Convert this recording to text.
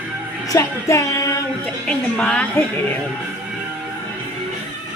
Chop it down with the end of my hand.